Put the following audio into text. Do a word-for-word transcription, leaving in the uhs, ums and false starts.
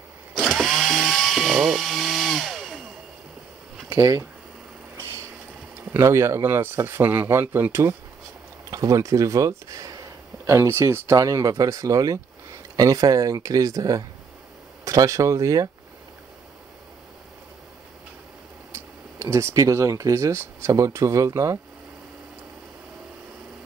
Oh, okay. Now we are gonna start from one point two, four point three volt, and you see it's turning but very slowly. And if I increase the threshold here, the speed also increases. It's about two volt now.